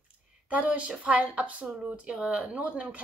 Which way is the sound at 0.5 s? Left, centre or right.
Right.